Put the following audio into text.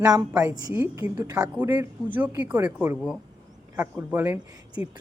নাম পাইছি, কিন্তু ঠাকুরের পুজো কি করে করব? ঠাকুর বলেন, চিত্র।